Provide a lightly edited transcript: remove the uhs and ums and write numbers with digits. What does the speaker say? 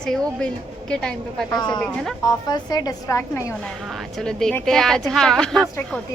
वो बिल के टाइम पे पता चलेगा ना। ऑफर से डिस्ट्रैक्ट नहीं होना है। हाँ, चलो देखते हैं आज। हाँ। कितना स्ट्रिक्ट होती।